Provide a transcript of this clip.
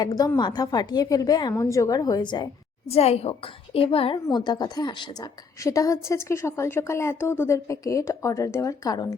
একদম মাথা ফাটিয়ে ফেলবে এমন জোগাড় হয়ে যায়। যাই হোক, এবার মোদ্দা কথায় আসা যাক। সেটা হচ্ছে আজকে সকাল সকাল এত দুধের প্যাকেট অর্ডার দেওয়ার কারণ।